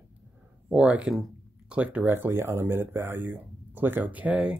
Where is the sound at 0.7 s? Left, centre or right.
Centre.